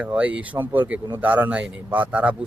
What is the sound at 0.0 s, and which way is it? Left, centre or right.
Speech, centre.